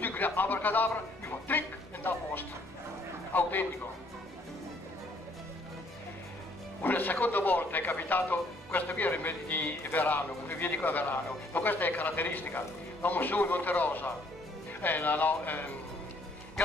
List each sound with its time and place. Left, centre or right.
0.0 s speech: left
3.3 s speech: left
6.8 s speech: left